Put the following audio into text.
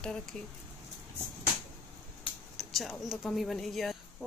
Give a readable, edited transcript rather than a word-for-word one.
रखी तो चावल तो कम ही बनेगी आज।